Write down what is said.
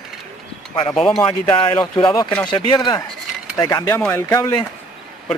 Bueno, pues vamos a quitar el obturador que no se pierda. Le cambiamos el cable.